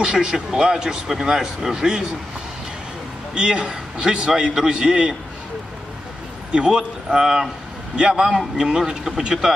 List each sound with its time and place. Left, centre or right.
0.0 s a man's voice: right
3.3 s a man's voice: right
6.5 s a man's voice: centre